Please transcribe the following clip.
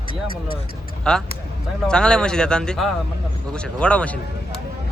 या म्हणलं. हा, चांगल्या म्हशी देतात ना ते? हा, म्हणणार. बघू शकता, वडा म्हशी.